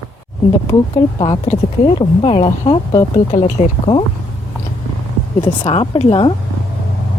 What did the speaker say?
இந்த பூக்கள் பார்க்குறதுக்கு ரொம்ப அழகாக பர்பிள் கலரில் இருக்கும். இதை சாப்பிடலாம்.